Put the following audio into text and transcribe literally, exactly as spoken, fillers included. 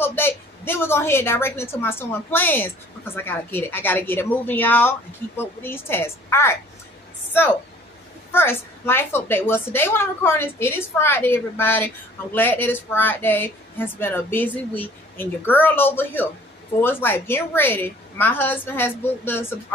Update. Then we're gonna head directly into my sewing plans because I gotta get it. I gotta get it moving, y'all, and keep up with these tasks. All right. So first, life update. Well, today when I'm recording this, it is Friday, everybody. I'm glad that it's Friday. It has been a busy week, and your girl over here for his life getting ready. My husband has booked us.